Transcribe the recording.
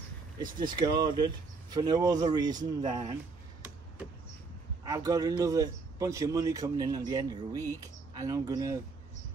It's discarded for no other reason than I've got another bunch of money coming in at the end of the week, and I'm going to